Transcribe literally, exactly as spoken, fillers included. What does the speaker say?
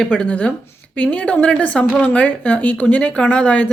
പെടുന്നത്. പിന്നീട് ഒന്ന് രണ്ട് സംഭവങ്ങൾ, ഈ കുഞ്ഞിനെ കാണാതായത്.